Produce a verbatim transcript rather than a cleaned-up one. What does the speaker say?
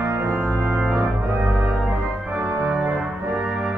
(no speech)